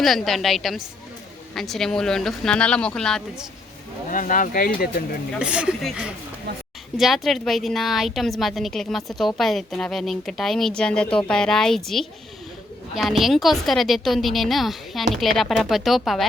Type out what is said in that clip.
ಅಂತಂಡು items ಅಂಚನೆ ಮೂಲ ಉಂಡು. ನಾನೆಲ್ಲ ಮೊಕಲ್ನ ಆತುಜಿ. ನಾಲ್ ಕೈಲಿ ತೆತ್ತುಂಡು. ಜಾತ್ರೆ ಬೈದಿನ ಐಟಮ್ಸ್ ಮಾತ ನಿಕ್ಲೆಗ್ ಮಸ್ತ್ ತೋಪಾಯ ಇತ್ತು. ನಾವೇ ನಿಂಕ್ ಟೈಮ್ ಇಜ್ಜಂದೆ ತೋಪಾಯ ರಾಯಿಜಿ. ಯಾನ್ ಎಂಕೋಸ್ಕರ ದೆತ್ತೊಂದಿನೇನು ಯಾನ್ ನಿಕ್ಲೆ ರಪ ರಪ ತೋಪವೆ.